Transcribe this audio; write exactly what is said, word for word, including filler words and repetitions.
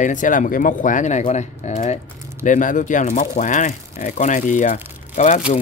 Đây nó sẽ là một cái móc khóa như này con này. Đấy. Lên mã giúp cho em là móc khóa này. Đấy, con này thì các bác dùng.